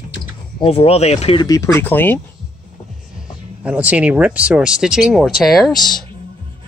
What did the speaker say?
Overall, they appear to be pretty clean. I don't see any rips or stitching or tears.